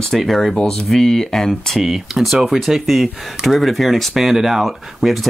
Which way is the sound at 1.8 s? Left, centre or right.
Centre.